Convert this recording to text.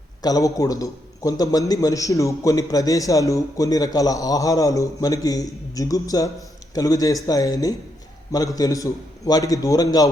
కలవకూడదు. కొంతమంది మనుషులు, కొన్ని ప్రదేశాలు, కొన్ని రకాల ఆహారాలు మనకి జుగుప్స కలుగజేస్తాయని మనకు తెలుసు. వాటికి దూరంగా.